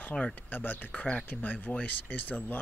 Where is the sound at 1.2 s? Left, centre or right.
Left.